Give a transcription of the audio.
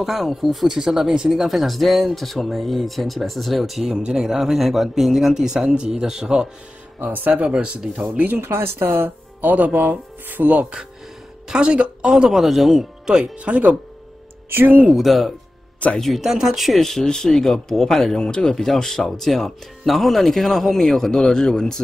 收看胡夫骑车的变形金刚分享时间，这是我们1746集。我们今天给大家分享一款变形金刚第三集的时候，Cyberverse 里头 Legion Christ Autobot Flock，他是一个 Autobot 的人物，对，他是一个军武的载具，但他确实是一个博派的人物，这个比较少见啊。然后呢，你可以看到后面有很多的日文字。